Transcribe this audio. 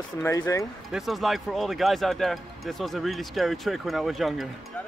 It's amazing. This was like, for all the guys out there, this was a really scary trick when I was younger.